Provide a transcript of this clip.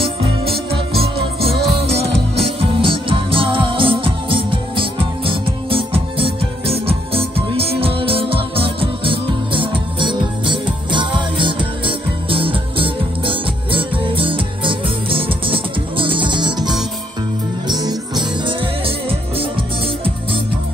(no speech)